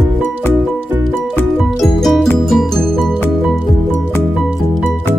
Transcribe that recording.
(no speech)